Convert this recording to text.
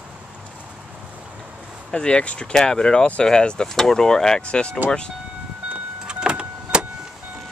Has the extra cab, but it also has the four-door access doors.